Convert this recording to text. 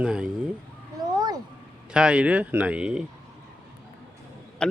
ไหน นู่น ใช่หรือไหน